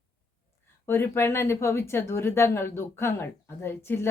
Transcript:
ഒരു പെണ്ണനുഭവിച്ച ദുരിതങ്ങൾ, ദുഃഖങ്ങൾ അത് ചില്ലറ.